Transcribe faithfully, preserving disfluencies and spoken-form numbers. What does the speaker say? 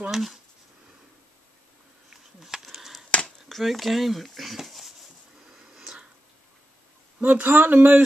One. Great game. My partner Mo.